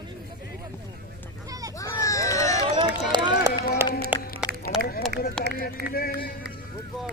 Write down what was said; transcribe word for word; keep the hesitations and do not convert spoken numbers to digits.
আবারও সজোরে চালিয়েছিলেন।